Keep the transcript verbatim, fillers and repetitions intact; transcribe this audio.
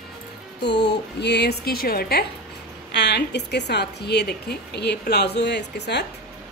तो ये इसकी शर्ट है एंड इसके साथ ये देखें, ये प्लाजो है इसके साथ।